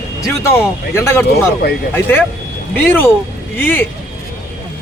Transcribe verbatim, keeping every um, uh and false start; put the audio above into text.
జీవితం ఎండగడుతున్నారు. అయితే మీరు ఈ